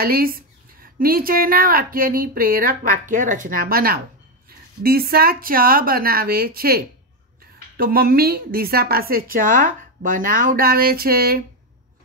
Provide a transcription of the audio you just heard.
40. નીચેના વાક્યની પ્રેરક વાક્ય રચના બનાવો. દિશા ચા બનાવે છે, તો મમ્મી દિશા પાસે ચા બનાવડાવે છે.